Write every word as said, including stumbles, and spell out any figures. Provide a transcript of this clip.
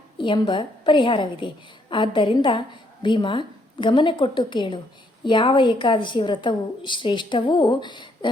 ಎಂಬ ಪರಿಹಾರವಿದೆ. ಆದ್ದರಿಂದ ಭೀಮ, ಗಮನ ಕೊಟ್ಟು ಕೇಳು. ಯಾವ ಏಕಾದಶಿ ವ್ರತವು ಶ್ರೇಷ್ಠವೂ.